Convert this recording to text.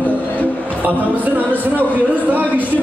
Atamızın anısını okuyoruz, daha güçlü.